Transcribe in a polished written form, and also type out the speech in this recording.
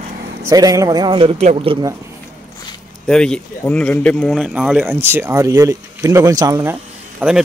Side angle பார்த்தீங்கன்னா அதில் இருக்குல்ல கொடுத்துருக்குங்க. தேவைக்கு 1 2 3 4 5 6 7 பின்பக்கம் சேனலுங்க. அதேமாதிரி.